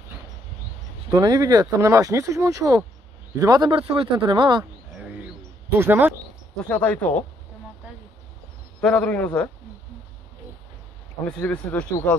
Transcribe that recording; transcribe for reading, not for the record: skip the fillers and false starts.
To není vidět, tam nemáš nic už, Mončo. Kde má ten bercový, ten to nemá? Nevím. To už nemáš? To jsi měl tady to? To mám tady. To je na druhé noze? A myslíš, že bys mi to ještě ukázal?